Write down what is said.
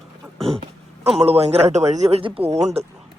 നമ്മൾ ഭയങ്കരമായിട്ട് വഴുതി വഴുതി പോകുന്നുണ്ട്.